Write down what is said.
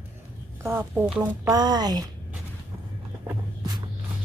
ก็ปลูกลงไป